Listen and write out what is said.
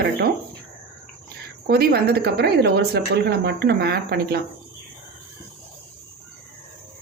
வரட்டும். கொதி வந்ததுக்கப்புறம் இதில் ஒரு சில பொருள்களை மட்டும் நம்ம ஆட் பண்ணிக்கலாம்.